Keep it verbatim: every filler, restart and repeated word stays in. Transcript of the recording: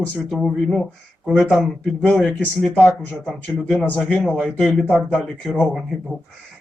світову війну, коли там підбили якийсь літак уже там, чи людина загинула, і той літак далі керований був.